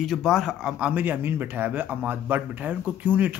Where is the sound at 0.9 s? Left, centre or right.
Right.